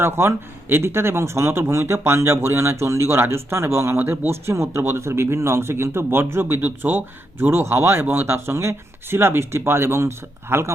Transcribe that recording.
উত্তরাখণ্ড এদিকটাতে এবং সমতল ভূমিতে পাঞ্জাব, হরিয়ানা, চণ্ডীগড়, রাজস্থান এবং আমাদের পশ্চিম উত্তরপ্রদেশের বিভিন্ন অংশে কিন্তু বজ্র বিদ্যুৎ সহ ঝোড়ো হাওয়া এবং তার সঙ্গে শিলা বৃষ্টিপাত এবং হালকা।